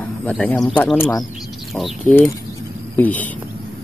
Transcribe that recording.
Batangnya 4 teman-teman. Oke. Wih.